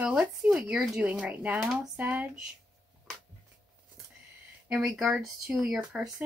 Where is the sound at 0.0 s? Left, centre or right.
Centre.